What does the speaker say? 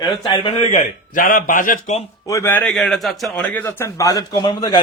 এটা চার ব্যাটারি গাড়ি। যারা বাজেট কম, ওই বাইরে গাড়িটা চাচ্ছেন। অনেকে চাচ্ছেন বাজেট কমের মধ্যে গাড়ি।